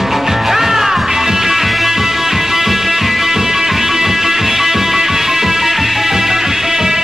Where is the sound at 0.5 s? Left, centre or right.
Centre.